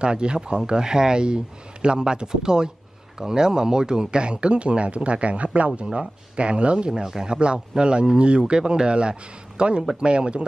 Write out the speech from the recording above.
Ta chỉ hấp khoảng cỡ 25-30 phút thôi. Còn nếu mà môi trường càng cứng chừng nào chúng ta càng hấp lâu chừng đó, càng lớn chừng nào càng hấp lâu. Nên là nhiều cái vấn đề là có những bịch meo mà chúng ta.